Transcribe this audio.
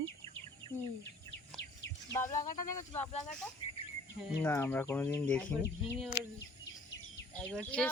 বাবলা কাটা দেখেছো? বাবলা কাটা? না, আমরা কোনোদিন দেখিনি। ভেঙে একবার।